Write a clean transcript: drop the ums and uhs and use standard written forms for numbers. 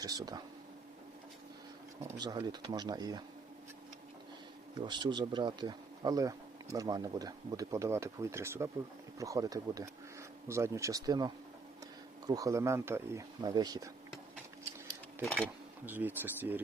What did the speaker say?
Сюди. Ну, взагалі тут можна і ось цю забрати, але нормально буде. Буде подавати повітря сюди і проходити буде в задню частину, круг елемента і на вихід. Типу звідси, з цієї.